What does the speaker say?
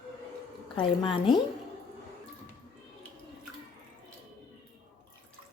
కైమాని.